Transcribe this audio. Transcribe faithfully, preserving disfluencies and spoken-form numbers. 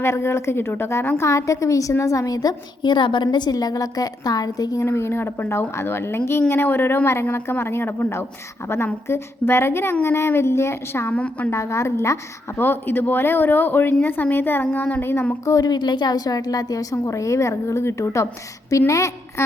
വിറകുകളൊക്കെ കിട്ടും കേട്ടോ. കാരണം കാറ്റൊക്കെ വീശുന്ന സമയത്ത് ഈ റബ്ബറിന്റെ ചില്ലകളൊക്കെ താഴത്തേക്ക് ഇങ്ങനെ വീണ് കിടപ്പുണ്ടാവും. അതും അല്ലെങ്കിൽ ഇങ്ങനെ ഓരോരോ മരങ്ങളൊക്കെ മറിഞ്ഞ് കിടപ്പുണ്ടാവും. അപ്പോൾ നമുക്ക് വിറകിനങ്ങനെ വലിയ ക്ഷാമം ഉണ്ടാകാറില്ല. അപ്പോൾ ഇതുപോലെ ഓരോ ഒഴിഞ്ഞ സമയത്ത് ഇറങ്ങുകയെന്നുണ്ടെങ്കിൽ നമുക്ക് ഒരു വീട്ടിലേക്ക് ആവശ്യമായിട്ടുള്ള അത്യാവശ്യം കുറേ വിറകുകൾ കിട്ടും കേട്ടോ. പിന്നെ.